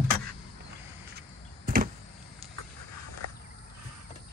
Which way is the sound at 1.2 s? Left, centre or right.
Right.